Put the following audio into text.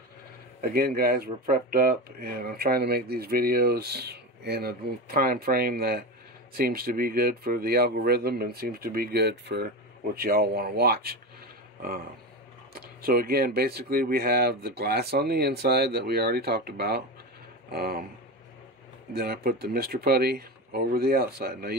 Again, guys, we're prepped up, and I'm trying to make these videos in a time frame that seems to be good for the algorithm and seems to be good for what y'all want to watch. So again, basically we have the glass on the inside that we already talked about. Then I put the Mr. Putty over the outside. Now